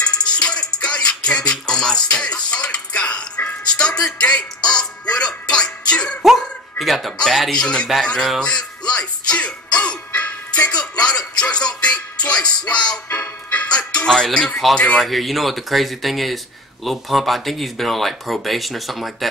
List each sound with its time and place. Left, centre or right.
0.0 s music: centre
6.2 s a man's voice: centre
8.4 s music: centre
15.0 s speech: centre